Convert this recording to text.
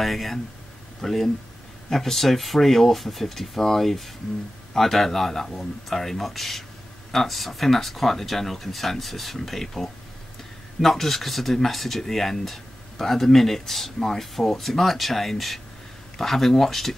Again, brilliant. Episode 3, Orphan 55. I don't like that one very much. I think that's quite the general consensus from people. Not just because of the message at the end, but at the minute, my thoughts, it might change, but having watched it